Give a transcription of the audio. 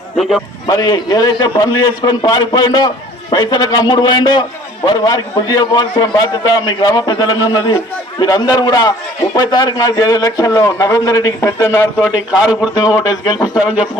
మీకు మరి ఏదైతే పనులు చేసుకొని పారిపోయిండో, పైసలకు అమ్ముడు పోయిండో వారికి బుద్ధి చెప్పవలసిన బాధ్యత మీ గ్రామ పెద్దల మీద ఉన్నది. మీరందరూ కూడా 30 తారీఖు నాడు జరిగే ఎలక్షన్ లో నరేందర్ రెడ్డికి పెద్ద తోటి కారు గుర్తుగా ఓటేసి గెలిపిస్తారని చెప్పి.